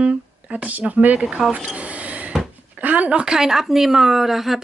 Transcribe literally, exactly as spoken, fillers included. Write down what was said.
Hatte ich noch Mehl gekauft. Hat noch keinen Abnehmer, da habe